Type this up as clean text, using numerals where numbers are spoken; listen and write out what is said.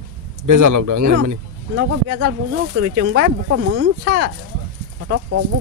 Bejal rok da wnglaimani? Nogo bejal bujo kwrwi chwng bai buko mungsa kotok kok bo.